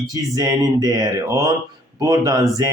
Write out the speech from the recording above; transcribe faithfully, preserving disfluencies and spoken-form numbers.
iki, Z'nin değeri on. Buradan Z